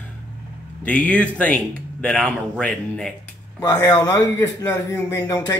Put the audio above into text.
Do you think that I'm a redneck? Well, hell no, you're just another human being. Don't take